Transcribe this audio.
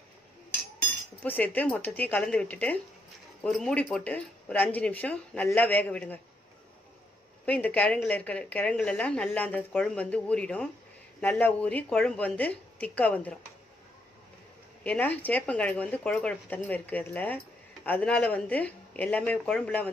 உப்பு சேர்த்து மொத்தத்தையும் கலந்து விட்டுட்டு ஒரு மூடி போட்டு ஒரு 5 நிமிஷம் நல்லா வேக விடுங்க. இப்போ இந்த கிழங்குல இருக்கிற கிழங்குலெல்லாம் நல்லா அந்த குழம்பு வந்து ஊறிடும். நல்லா ஊறி குழம்பு வந்து திக்காக வந்துடும். ஏன்னா சேப்பங்கிழங்கு வந்து குழ குழப்பு தன்மை இருக்குது அதில். அதனால வந்து எல்லாமே குழம்புலாம் வந்து.